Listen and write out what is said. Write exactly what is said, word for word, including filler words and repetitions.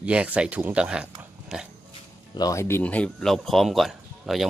แยกใส่ถุงต่างหากนะ รอให้ดินให้เราพร้อมก่อนเรายัง